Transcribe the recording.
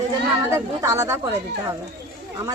এই জন্য আমাদের বুথ আলাদা করে দিতে হবে।